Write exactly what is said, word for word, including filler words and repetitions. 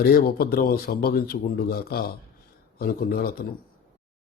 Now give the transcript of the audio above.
మరే ఉపద్రవం సంభవించకుండుగాక అనుకున్నాడు అతను.